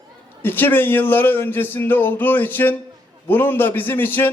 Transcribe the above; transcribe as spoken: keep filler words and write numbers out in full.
iki bin yılları öncesinde olduğu için bunun da bizim için